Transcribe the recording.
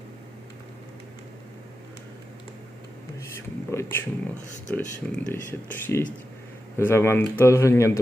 Ось бачимо 176. Завантаження.